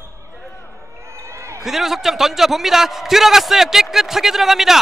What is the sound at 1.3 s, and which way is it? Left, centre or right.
Basketball bounce, right.